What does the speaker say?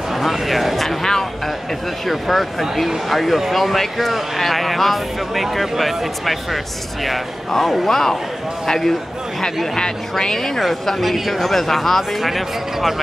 Yeah. And how is this your first? Are you a filmmaker? I am a filmmaker, but it's my first. Yeah. Oh wow! Have you had training or something you took up as a hobby? Kind of on my